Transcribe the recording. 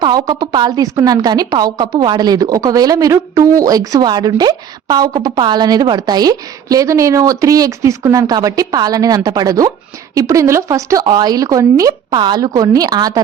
పావు కప్పు పాలు తీసుకున్నాను కానీ పావు కప్పు వాడలేదు. ఒకవేళ మీరు 2 ఎగ్స్ వాడుంటే పావు కప్పు పాలు అనేది పడతాయి. లేదు నేను 3 ఎగ్స్ తీసుకున్నాను కాబట్టి పాలు అనేది అంత పడదు. ఇప్పుడు ఇందులో ఫస్ట్ ఆయిల్ కొన్ని, పాలు కొన్ని, ఆ